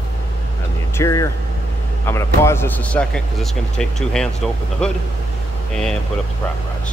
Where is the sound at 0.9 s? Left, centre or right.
Centre.